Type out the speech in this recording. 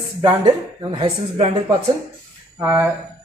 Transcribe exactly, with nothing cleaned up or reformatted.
ব্র্যান্ডের, যেমন হাইসেন্স ব্র্যান্ডের পাচ্ছেন। আর।